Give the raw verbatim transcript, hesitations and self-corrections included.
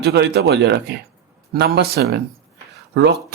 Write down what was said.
কার্যকারিতা বজায় রাখে। নাম্বার সেভেন, রক্ত।